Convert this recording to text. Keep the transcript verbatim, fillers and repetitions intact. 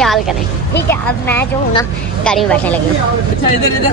ख्याल करें, ठीक है। अब मैं जो हूँ ना गाड़ी में बैठने लगी हूँ। अच्छा इधर इधर।